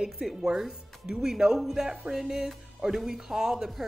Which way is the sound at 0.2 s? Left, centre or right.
Centre.